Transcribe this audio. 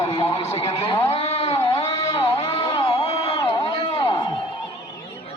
50 సెకండ్లు.